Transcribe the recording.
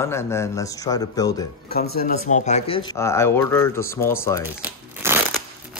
And then let's try to build it. It comes in a small package. I ordered the small size.